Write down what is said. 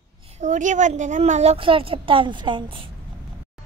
సూర్యవందనం మళ్ళొకసారి చెప్తాను ఫ్రెండ్స్.